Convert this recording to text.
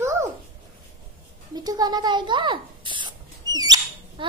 मिट्टू खाना खाएगा?